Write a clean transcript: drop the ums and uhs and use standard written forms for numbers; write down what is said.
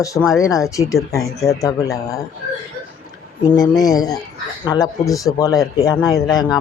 வருஷமாகவே நான் வச்சிட்டு இருக்கேன் இந்த தபேலாவை. இன்னுமே நல்லா புதுசு போல் இருக்குது. ஏன்னா இதில் எங்கள்.